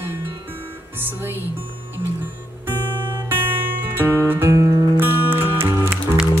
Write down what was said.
Свои имена.